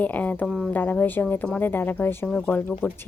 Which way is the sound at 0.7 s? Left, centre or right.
Left.